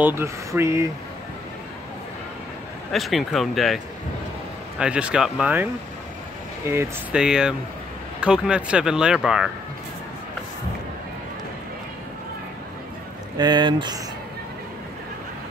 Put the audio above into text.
Free ice cream cone day. I just got mine. It's the Coconut 7 Layer Bar. And